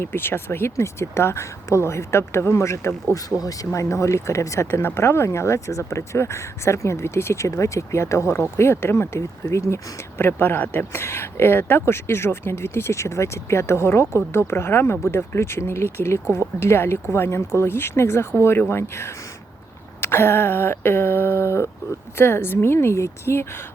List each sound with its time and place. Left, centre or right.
0.0 s speech: left
3.2 s speech: left
20.0 s a sound: left
22.2 s speech: left